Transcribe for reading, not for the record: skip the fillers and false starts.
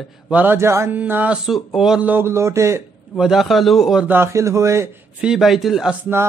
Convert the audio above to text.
वरजअ अन्नास, और लोग लौटे, वदखलू, और दाखिल हुए, फ़ी बैतिल।